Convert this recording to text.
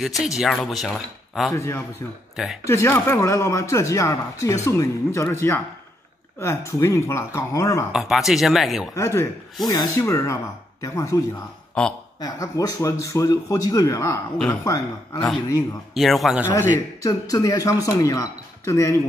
这几样都不行了啊！这几样不行。对，这几样别说来，老板，这几样吧，直接送给你，你叫这几样，哎，出给你妥了，刚好是吧？啊，把这些卖给我。哎，对，我给俺媳妇儿是吧，该换手机了。哦。哎，他跟我说说好几个月了，我给他换一个，俺俩一人一个。一人换个手机。哎，对，这那些全部送给你了，这那些你给我。